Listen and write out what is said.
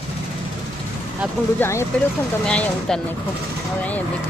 આ કુંડું જો અહીંયા પડ્યો હતો ને, તમે અહીંયા ઉતાર નાખો. હવે અહીંયા દેખાય.